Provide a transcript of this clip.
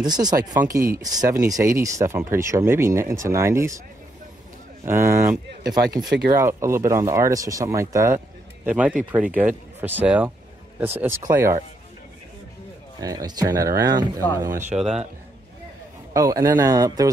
This is like funky 70s, 80s stuff, I'm pretty sure. Maybe into 90s. If I can figure out a little bit on the artist or something like that, it might be pretty good for sale. It's clay art. All right, let's turn that around. I don't really want to show that. Oh, and then there was